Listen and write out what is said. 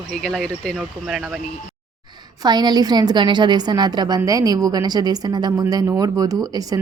ಹೇಗೆಲ್ಲ ಇರುತ್ತೆ ನೋಡ್ಕೊಂಬರೋಣ ಬನ್ನಿ. ಫೈನಲಿ ಫ್ರೆಂಡ್ಸ್, ಗಣೇಶ ದೇವಸ್ಥಾನ ಹತ್ರ ಬಂದೆ. ನೀವು ಗಣೇಶ ದೇವಸ್ಥಾನದ ಮುಂದೆ ನೋಡ್ಬೋದು ಎಷ್ಟು.